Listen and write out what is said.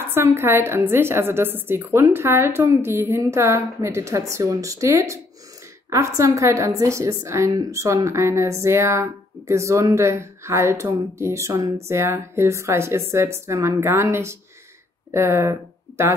Achtsamkeit an sich, also das ist die Grundhaltung, die hinter Meditation steht. Achtsamkeit an sich ist schon eine sehr gesunde Haltung, die schon sehr hilfreich ist, selbst wenn man gar nicht da